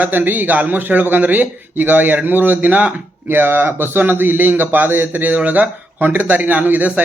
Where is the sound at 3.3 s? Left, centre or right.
Right.